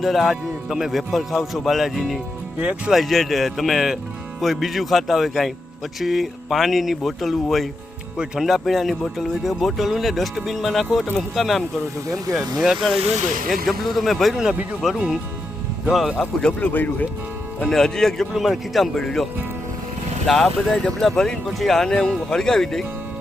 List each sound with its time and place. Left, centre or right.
0.0 s speech: centre
2.6 s speech: right
2.9 s speech: centre
8.4 s speech: centre
16.4 s speech: left
16.7 s speech: left
17.7 s speech: centre
18.3 s speech: centre
18.8 s speech: centre
21.8 s speech: centre